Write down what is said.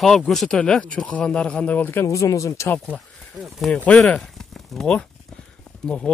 Чаап көрсөтөлү, чуркагандары кандай болду экен, узун узун чаапкыла. Кое бере. О.